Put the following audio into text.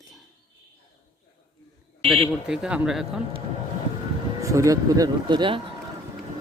মাদারীপুর থেকে আমরা এখন শরীয়তপুরের রোড ধরে।